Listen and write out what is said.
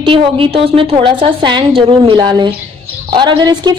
होगी तो उसमें थोड़ा सा सैंड जरूर मिला लें। और अगर इसकी